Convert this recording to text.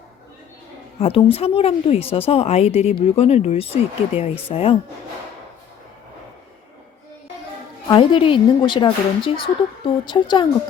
아동 사물함도 있어서 아이들이 물건을 놓을 수 있게 되어 있어요. 아이들이 있는 곳이라 그런지 소독도 철저한 것